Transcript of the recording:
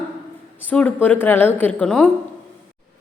சூடு பொறுக்கிற அளவுக்கு இருக்கணும்.